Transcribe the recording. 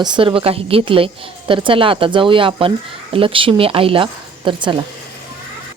सर्व काही घेतलंय. तर चला आता जाऊया आपण लक्ष्मी आईला. तर चला.